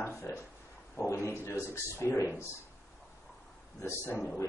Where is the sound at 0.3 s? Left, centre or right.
Left.